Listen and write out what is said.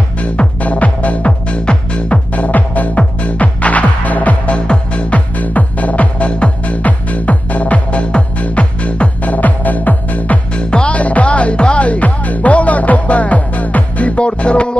Vai, vai, vai, vola con me, ti porterò.